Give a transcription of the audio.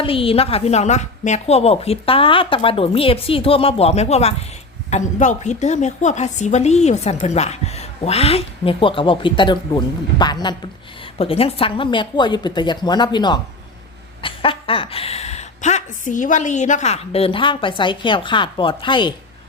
ลีเนาะค่ะพี่น้องเนาะแม่ครัวเว้าผิดตาแต่ว่าโดนมี FC โทรมาบอกแม่ครัวว่า อันเว้าผิดเด้อแม่ครัวพระศรีวลีว่าซั่นเพิ่นว่าว้ายแม่ครัวก็เว้าผิดแต่โดนปานนั้นเพิ่นก็ยังสั่งนำแม่ครัวอยู่เป็นตาอยากหัวเนาะพี่น้อง พระศรีวลีเนาะค่ะ เดินทางไปไสแคล้วคลาดปลอดภัย